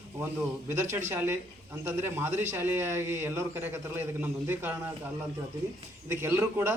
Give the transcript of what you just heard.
ಒಂದು ಬಿದರ್ಚಡ್ ಶಾಲೆ ಅಂತಂದರೆ ಮಾದರಿ ಶಾಲೆಯಾಗಿ ಎಲ್ಲರೂ ಕರೆಯಕತ್ತಾರಲ್ಲ, ಇದಕ್ಕೆ ನಮ್ದು ಒಂದೇ ಕಾರಣ ಅಲ್ಲ ಅಂತ ಹೇಳ್ತೀನಿ. ಇದಕ್ಕೆ ಎಲ್ಲರೂ ಕೂಡ.